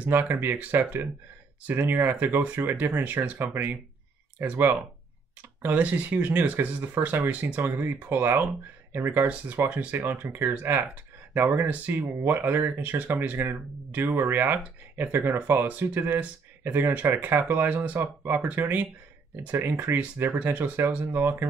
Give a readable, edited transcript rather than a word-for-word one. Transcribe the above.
Is not going to be accepted. So then you're going to have to go through a different insurance company as well. Now this is huge news because this is the first time we've seen someone completely pull out in regards to this Washington State Long-Term Care Act. Now we're going to see what other insurance companies are going to do or react, if they're going to follow suit to this, if they're going to try to capitalize on this opportunity to increase their potential sales in the long-term